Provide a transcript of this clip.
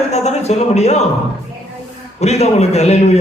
இருந்தா தானே சொல்ல முடியும். புரியுதா உங்களுக்கு? அல்லேலூயா.